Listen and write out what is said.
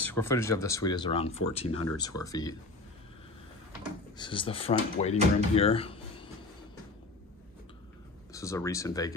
Square footage of the suite is around 1,400 square feet. This is the front waiting room here. This is a recent vacant.